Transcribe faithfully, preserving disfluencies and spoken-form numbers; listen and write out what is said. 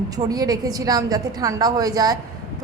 ছড়িয়ে রেখেছিলাম যাতে ঠান্ডা হয়ে যায়।